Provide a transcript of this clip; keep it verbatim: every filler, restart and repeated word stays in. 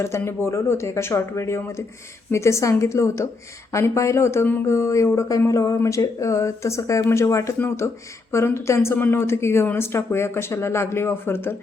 त्यांनी बोलवलं होतं एका शॉर्ट व्हिडिओमध्ये, मी ते सांगितलं होतं आणि पाहिलं होतं. मग एवढं काही मला म्हणजे तसं काय म्हणजे वाटत नव्हतं, परंतु त्यांचं म्हणणं होतं की घेऊनच टाकूया, कशाला लागली ऑफर तर.